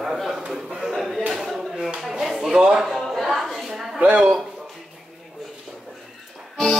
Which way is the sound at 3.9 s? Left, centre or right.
Right.